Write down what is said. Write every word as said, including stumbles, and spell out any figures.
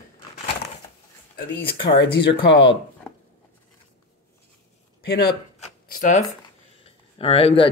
These cards, these are called pin-up stuff. All right, we got